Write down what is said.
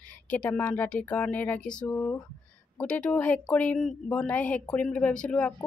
কেইটামান ৰাতিৰ কাৰণে ৰাখিছোঁ। গোটেইটো শেষ কৰিম, বনাই শেষ কৰিম বুলি ভাবিছিলোঁ, আকৌ।